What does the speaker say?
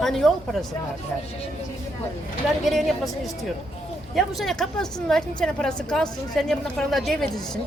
Hani yol parası vardı her şey. Ben gereğini yapmasını istiyorum. Ya bu sene kapatsınlar, kimsenin parası kalsın, sen buna paralar devredilsin.